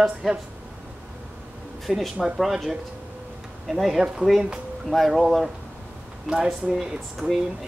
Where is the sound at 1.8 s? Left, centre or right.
Centre.